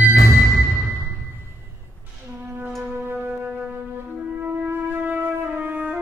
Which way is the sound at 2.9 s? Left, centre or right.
Right.